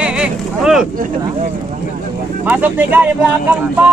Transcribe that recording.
Masuk tiga, di belakang empat.